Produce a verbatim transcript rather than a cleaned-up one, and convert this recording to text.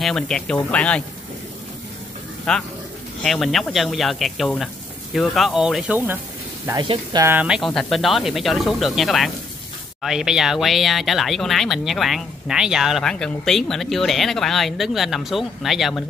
Heo mình kẹt chuồng các bạn ơi. Đó, heo mình nhóc hết trơn, bây giờ kẹt chuồng nè, chưa có ô để xuống nữa. Đợi sức uh, mấy con thịt bên đó thì mới cho nó xuống được nha các bạn. Rồi bây giờ quay trở lại với con nái mình nha các bạn. Nãy giờ là khoảng gần một tiếng mà nó chưa đẻ nữa các bạn ơi. Nó đứng lên nằm xuống. Nãy giờ mình.